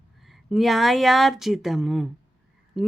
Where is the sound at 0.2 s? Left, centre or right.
Centre.